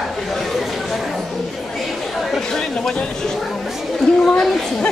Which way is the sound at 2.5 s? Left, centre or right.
Centre.